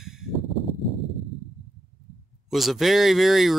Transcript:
Was a very, very